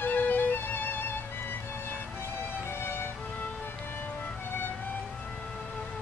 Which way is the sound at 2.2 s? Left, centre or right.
Left.